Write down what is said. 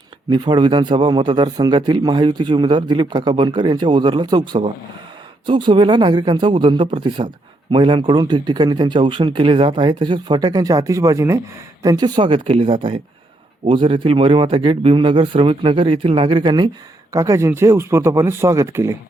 निफाड विधानसभा मतदारसंघातील महायुतीचे उमेदवार दिलीप काका बनकर यांच्या ओझरला चौकसभा. चौकसभेला नागरिकांचा उदंड प्रतिसाद. महिलांकडून ठिकठिकाणी त्यांचे औक्षण केले जात आहे, तसेच फटाक्यांच्या आतिषबाजीने त्यांचे स्वागत केले जात आहे. ओझर येथील मरीमाता गेट, भीमनगर, श्रमिकनगर येथील नागरिकांनी काकाजींचे उत्स्फूर्तपणे स्वागत केले.